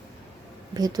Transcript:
ভেতর।